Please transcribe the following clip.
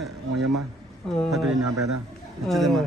我也买，他给你200的，你记得吗？